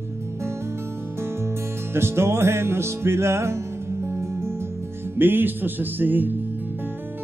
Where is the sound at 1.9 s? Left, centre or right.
Right.